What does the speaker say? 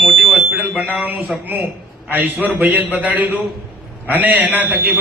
મોટી હોસ્પિટલ બનાવવાનું સપનું આ ઈશ્વરભાઈએ જ બતાડ્યું હતું અને એના થકી.